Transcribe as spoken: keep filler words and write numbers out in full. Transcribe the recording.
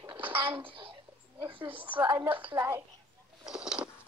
And this is what I look like.